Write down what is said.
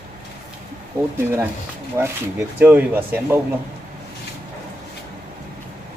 Cốt như thế này, các bác chỉ việc chơi và xén bông thôi.